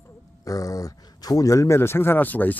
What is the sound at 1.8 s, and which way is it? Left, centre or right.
Speech, left.